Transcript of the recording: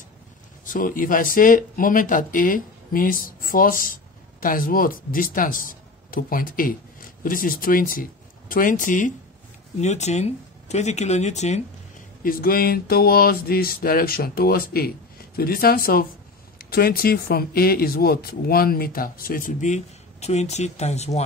So if I say moment at A means force times what? Distance to point A. So this is 20. 20 Newton, 20 kilonewton is going towards this direction, towards A. So the distance of 20 from A is what? 1 meter. So it will be 20 times 1.